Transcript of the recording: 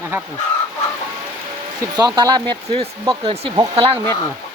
นะครับ 12 ตารางเมตรซื้อบ่เกิน 16 ตารางเมตรนี่